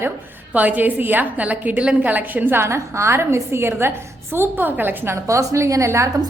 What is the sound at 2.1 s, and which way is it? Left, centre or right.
Speech, right.